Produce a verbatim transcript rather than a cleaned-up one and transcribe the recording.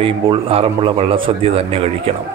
പറയുമ്പോൾ ആറന്മുള വള്ളസദ്യ തന്നെ കഴിക്കണം.